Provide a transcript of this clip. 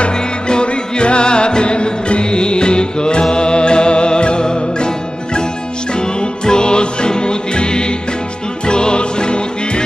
Παρηγοριά δεν βρήκα. Στου κόσμου τη.